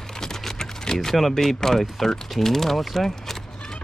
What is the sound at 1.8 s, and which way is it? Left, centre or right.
Speech, centre.